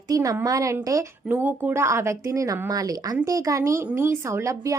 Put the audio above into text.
నమ్మారంటే నువ్వు కూడా ఆ వ్యక్తిని నమ్మాలి. అంతేగాని నీ సౌలభ్య.